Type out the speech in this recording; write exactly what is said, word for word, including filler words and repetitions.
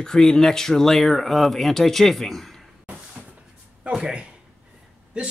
To create an extra layer of anti-chafing. Okay, this